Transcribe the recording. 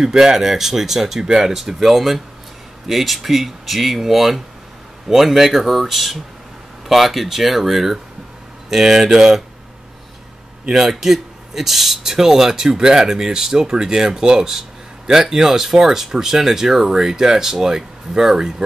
Too bad, actually. It's not too bad. It's the Velleman, the HPG1, 1 megahertz pocket generator, and you know, it's still not too bad. I mean, it's still pretty damn close. That, you know, as far as percentage error rate, that's like very,